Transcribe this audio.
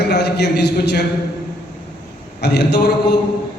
రాజకీయం తీసుకొచ్చారు. అది ఎంతవరకు?